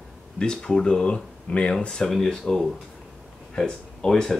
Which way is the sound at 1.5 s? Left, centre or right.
Left.